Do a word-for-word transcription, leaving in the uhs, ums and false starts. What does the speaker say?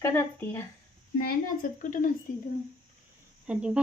का नाचते या? नाही नाचत, कुठं नाचते तू? आणि.